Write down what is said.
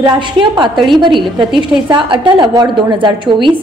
राष्ट्रीय पातळीवरील प्रतिष्ठेचा अटल अवॉर्ड 2024.